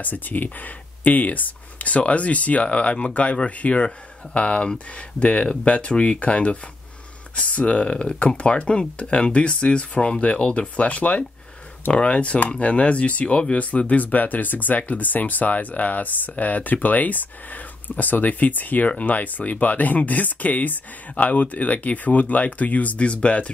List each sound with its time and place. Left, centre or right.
0.0 s speech: left